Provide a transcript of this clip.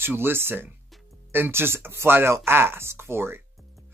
To listen and just flat out ask for it.